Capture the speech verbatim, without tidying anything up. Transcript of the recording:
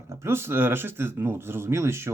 Плюс е, рашисти, ну, зрозуміли, що